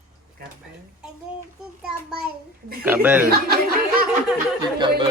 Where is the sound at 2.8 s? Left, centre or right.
Centre.